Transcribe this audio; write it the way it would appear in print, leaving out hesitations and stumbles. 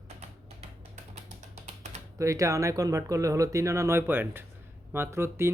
তো এটা আনায় কনভার্ট করলে হলো 3 আনা 9 পয়েন্ট, মাত্র 3।